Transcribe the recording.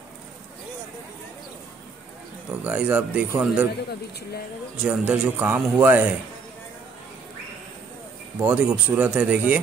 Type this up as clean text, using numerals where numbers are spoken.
तो गाइस आप देखो अंदर जो काम हुआ है बहुत ही खूबसूरत है। देखिए।